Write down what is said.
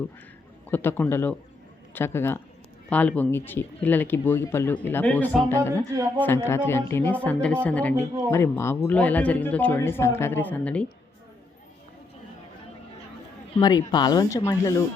కొత్త కుండలో చక్కగా పాలు పొంగిచ్చి పిల్లలకి భోగి పళ్ళు ఇలా పోస్తూ ఉంటాం కదా. సంక్రాంతి అంటేనే సందడి సందడండి. మరి మా ఊర్లో ఎలా జరిగిందో చూడండి సంక్రాంతి సందడి. మరి పాల్వంచ మహిళలు.